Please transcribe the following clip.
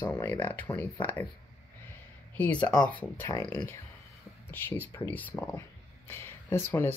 Only about 25. He's awful tiny. She's pretty small. This one is